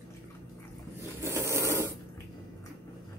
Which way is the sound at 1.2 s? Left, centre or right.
Centre.